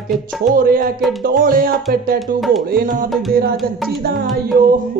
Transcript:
के छोरिया के डोलिया पे टैटू भोलेनाथ तेरा जच्ची दा यो।